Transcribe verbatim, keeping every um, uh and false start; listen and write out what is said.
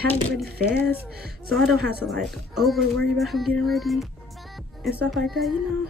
Trying to get ready fast so I don't have to like over worry about him getting ready and stuff like that, you know.